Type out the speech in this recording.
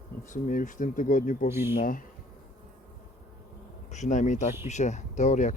No w sumie już w tym tygodniu powinna. Przynajmniej tak pisze teoria.